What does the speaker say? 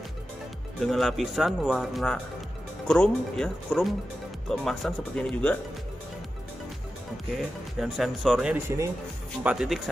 Dengan lapisan warna chrome ya, chrome keemasan seperti ini juga. Oke, dan sensornya di sini 4 titik.